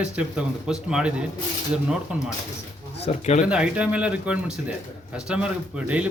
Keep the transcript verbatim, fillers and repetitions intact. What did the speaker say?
Step ತಗೊಂಡು first ಮಾಡಿದ್ದೀವಿ, ಇದನ್ನ ನೋಡ್ಕೊಂಡು ಮಾಡ್ತೀವಿ ಸರ್. ಸರ್, ಕೆಳಗೆ ಯಾಕಂದರೆ ಐಟಮ್ ಎಲ್ಲ ರಿಕ್ವೈರ್ಮೆಂಟ್ಸ್ ಇದೆ ಕಸ್ಟಮರ್ ಡೈಲಿ.